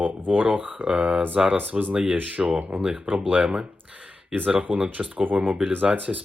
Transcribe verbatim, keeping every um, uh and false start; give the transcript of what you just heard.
Ворог е, зараз визнає, що у них проблеми, і за рахунок часткової мобілізації.